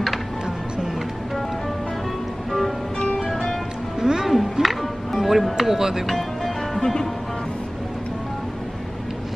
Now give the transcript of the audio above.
일단 국물. 머리 묶고 먹어야 되고.